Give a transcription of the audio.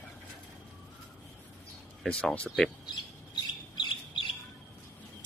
เป็น2 step.